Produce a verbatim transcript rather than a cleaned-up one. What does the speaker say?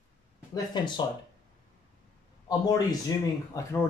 Left hand side. I'm already zooming, I can already